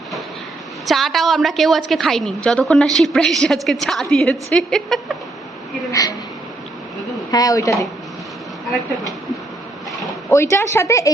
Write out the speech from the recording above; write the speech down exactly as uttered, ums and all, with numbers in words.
চাটাও আমরা কেউ আজকে খাইনি যতক্ষণ না শিপ্রা এসে আজকে চা দিয়েছে। হ্যাঁ, ওইটা দে, ওইটার সাথে।